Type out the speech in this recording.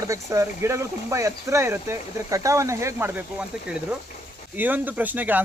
ಮಾಡ್ಬೇಕು ಸರ್, ಗಿಡಗಳು ತುಂಬ ಎತ್ತರ ಇರುತ್ತೆ, ಇದರ ಕಟಾವನ್ನು ಹೇಗೆ ಮಾಡಬೇಕು ಅಂತ ಕೇಳಿದರು. ಈ ಒಂದು ಪ್ರಶ್ನೆಗೆ.